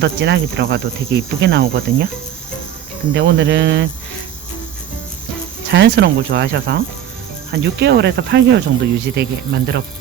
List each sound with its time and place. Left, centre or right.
0.0 s speech: right
3.1 s speech: right
5.6 s speech: right